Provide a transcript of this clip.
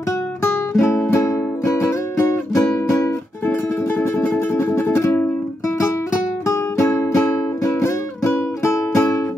(no speech)